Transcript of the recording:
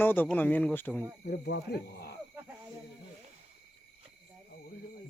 नव्हतं पुन्हा मेन गोष्ट म्हणजे. अरे बापरे.